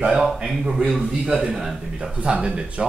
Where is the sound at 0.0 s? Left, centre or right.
Centre.